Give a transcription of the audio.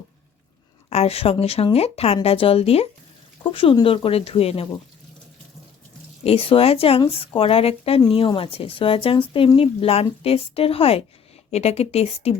আর সঙ্গে সঙ্গে ঠান্ডা জল দিয়ে খুব সুন্দর করে ধুয়ে নেব। এই সয়া চাংস করার একটা নিয়ম আছে। সয়া চাংস তো এমনি ব্লান্ট টেস্টের হয়, এটাকে টেস্টি।